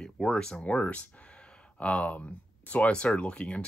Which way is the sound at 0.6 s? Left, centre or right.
Left.